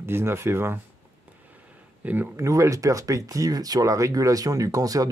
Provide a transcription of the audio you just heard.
19 et 20. Et nouvelles perspectives sur la régulation du cancer.